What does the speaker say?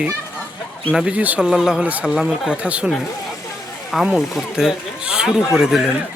নবীজি সাল্লাল্লাহু আলাইহি সাল্লামের কথা শুনে আমল করতে শুরু করে দিলেন।